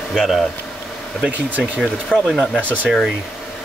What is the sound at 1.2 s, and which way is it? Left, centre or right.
Speech, right.